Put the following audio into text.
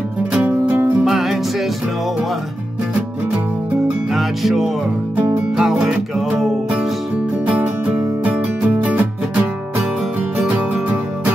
Mine says no, not sure how it goes.